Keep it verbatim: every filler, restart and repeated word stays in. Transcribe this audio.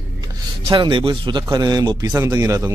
차량 내부에서 조작하는 뭐 비상등이라던가.